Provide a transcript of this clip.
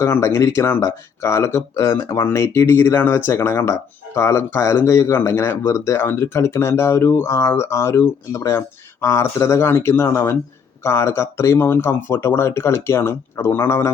കണ്ട ഇങ്ങനെ ഇരിക്കണ കണ്ട, കാലൊക്കെ 180 ഡിഗ്രിയിലാണ് വെച്ചേക്കണ കണ്ട. കാലും കൈയൊക്കെ കണ്ട ഇങ്ങനെ വെറുതെ അവന്റെ ഒരു കളിക്കണതിന്റെ ആ ഒരു എന്താ പറയുക ആർദ്രത കാണിക്കുന്നതാണ് അവൻ. കാലൊക്കെ അത്രയും അവൻ കംഫർട്ടബിളായിട്ട് കളിക്കുകയാണ്. അതുകൊണ്ടാണ് അവൻ.